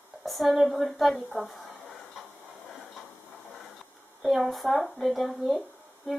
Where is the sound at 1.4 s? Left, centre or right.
Centre.